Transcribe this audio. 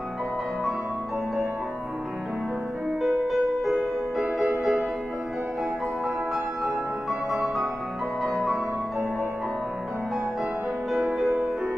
(no speech)